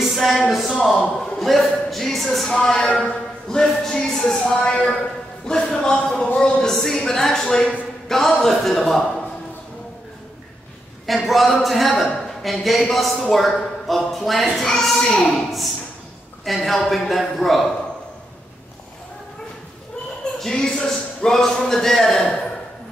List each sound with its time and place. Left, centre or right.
0.1 s speech: centre
0.7 s speech: centre
1.4 s speech: centre
4.6 s speech: left; by 9.0 s centre
11.2 s speech: centre
20.3 s speech: centre